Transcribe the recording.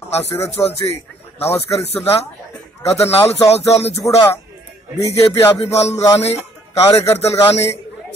నా శిరస్సు వంచి నమస్కరిస్తున్నా. గత 4 సంవత్సరాల నుంచి కూడా బీజేపీ అభిమానులు కానీ కార్యకర్తలు కానీ